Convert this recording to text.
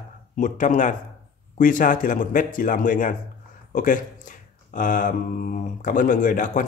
100.000, quy ra thì là 1 mét chỉ là 10.000. Ok, cảm ơn mọi người đã quan.